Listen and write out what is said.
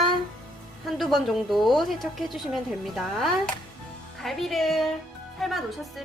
한두 번 정도 세척해 주시면 됩니다. 갈비를 삶아 놓으셨으면